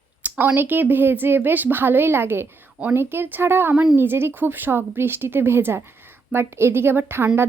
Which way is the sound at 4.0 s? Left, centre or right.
Right.